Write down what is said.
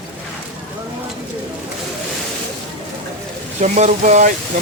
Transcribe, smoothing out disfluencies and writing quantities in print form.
100 रुपये.